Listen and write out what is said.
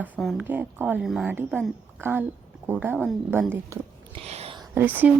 ಫೋನ್ಗೆ ಕಾಲ್ ಮಾಡಿ ಕಾಲ್ ಕೂಡ ಒಂದು ಬಂದಿತ್ತು. ರಿಸೀವ್.